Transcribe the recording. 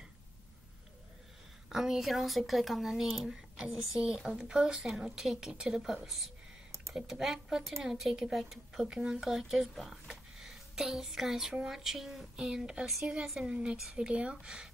You can also click on the name, as you see, of the post, and it will take you to the post. Click the back button, and it will take you back to Pokemon Collector's blog. Thanks guys for watching, and I'll see you guys in the next video.